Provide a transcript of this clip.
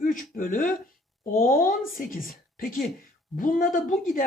3 bölü 18. Peki bununla da bu gider.